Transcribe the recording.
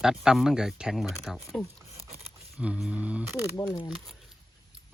ตัดตำมันก็แข็งมาเต่า มีดบ่แหลม